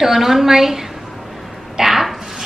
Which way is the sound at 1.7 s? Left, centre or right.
Centre.